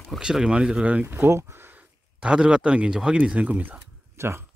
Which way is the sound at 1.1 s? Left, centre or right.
Right.